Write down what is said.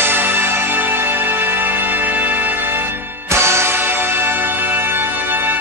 (no speech)